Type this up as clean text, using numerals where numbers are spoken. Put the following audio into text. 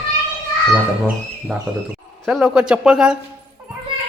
चला तर मग दाखवतो तू. चल लवकर चप्पल घाल.